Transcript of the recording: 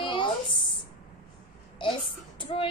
S3.